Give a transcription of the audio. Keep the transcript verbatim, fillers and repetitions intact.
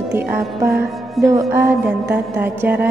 Seperti apa doa dan tata cara.